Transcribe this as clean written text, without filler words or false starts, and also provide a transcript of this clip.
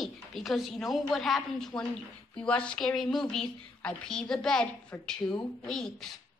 Because you know what happens when we watch scary movies? I pee the bed for 2 weeks.